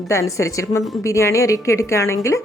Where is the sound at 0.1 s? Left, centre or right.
Centre.